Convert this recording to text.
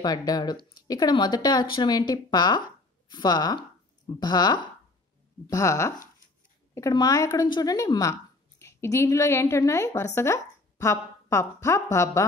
పడ్డాడు. ఇక్కడ మొదట అక్షరం ఏంటి? ప, ఫ, భ, భ. ఇక్కడ మా ఎక్కడ ఉంది చూడండి, మా. దీనిలో ఏంటన్నాయి వరుసగా? ప, ప, ప, భ, భ.